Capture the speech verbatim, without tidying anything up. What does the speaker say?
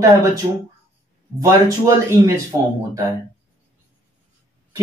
है बच्चों? Virtual image form होता है।